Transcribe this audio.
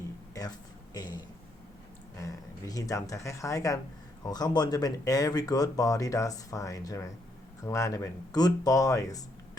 F A วิธีจำจะคล้ายๆกัน ของข้างบนจะเป็น every good body does fine ใช่ไหม ข้างล่างจะเป็น good boys.